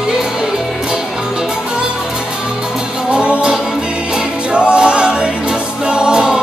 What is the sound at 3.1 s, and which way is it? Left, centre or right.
Music, right.